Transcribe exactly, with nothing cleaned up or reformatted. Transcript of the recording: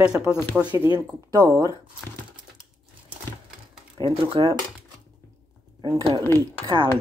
Să pot să scot și din cuptor, pentru că încă îi cald.